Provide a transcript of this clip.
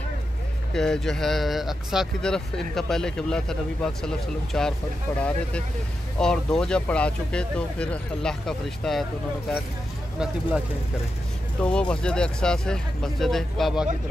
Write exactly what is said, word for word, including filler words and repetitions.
कि जो है अक्सा की तरफ इनका पहले किबला था। नबी पाक सल्लल्लाहु अलैहि वसल्लम चार फ़र्ज़ पढ़ा रहे थे और दो जब पढ़ा चुके तो फिर अल्लाह का फरिश्ता आया तो उन्होंने कहा अपना किबला चेंज करें, तो वो मस्जिद अक्सा से मस्जिद काबा की तरफ।